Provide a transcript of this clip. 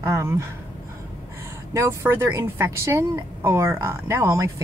No further infection or now all my